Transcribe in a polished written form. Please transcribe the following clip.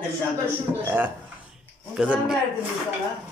Şurada şurada. Kızım. Ben verdim sana.